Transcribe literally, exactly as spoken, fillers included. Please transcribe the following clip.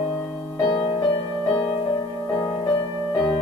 (no speech)